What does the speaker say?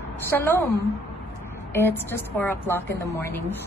Shalom! It's just 4 o'clock in the morning.